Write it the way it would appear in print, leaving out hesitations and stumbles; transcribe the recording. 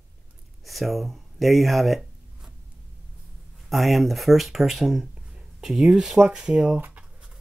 So there you have it. I am the first person to use Flex Seal.